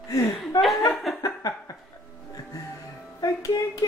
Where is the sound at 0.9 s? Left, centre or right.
Centre.